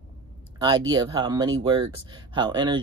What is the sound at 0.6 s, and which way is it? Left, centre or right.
Speech, centre.